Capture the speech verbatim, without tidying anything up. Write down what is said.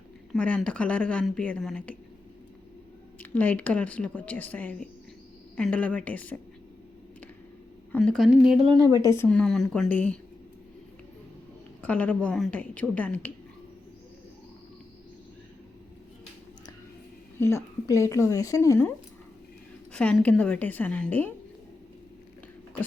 మరి అంత కలర్గా అనిపించదు మనకి, లైట్ కలర్స్లోకి వచ్చేస్తాయి అవి ఎండలో పెట్టేస్తే. అందుకని నీడలోనే పెట్టేసి ఉన్నాం అనుకోండి, కలర్ బాగుంటాయి చూడ్డానికి. ఇలా ప్లేట్లో వేసి నేను ఫ్యాన్ కింద పెట్టేశానండి. ఒక